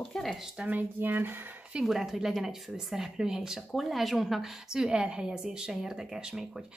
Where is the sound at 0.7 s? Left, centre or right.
Right.